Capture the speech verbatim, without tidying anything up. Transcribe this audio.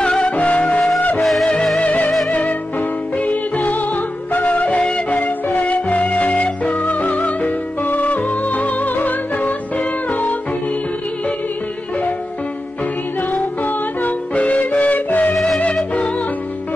Ilaw ka ng Pilipinas.